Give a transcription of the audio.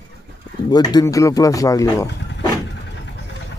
2-3 kilo plus लागली बा.